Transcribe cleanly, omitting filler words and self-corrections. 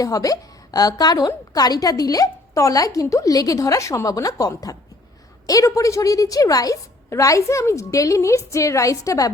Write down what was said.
হবে, কারণ কারিটা দিলে তলায় কিন্তু লেগে ধরার সম্ভাবনা কম থাকবে। এর উপরে ছড়িয়ে দিচ্ছি রাইস। রাইসে আমি ডেলি নিডস যে রাইসটা